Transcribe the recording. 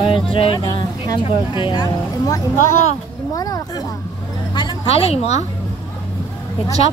Order na hamburger. Oo. Imo na ako ah. Haling mo ah. Ketchup.